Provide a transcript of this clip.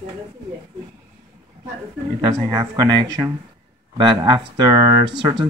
It doesn't have connection, but after certain